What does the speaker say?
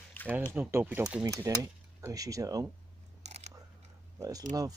Yeah, there's no dopey dog with me today because she's at home. But it's love.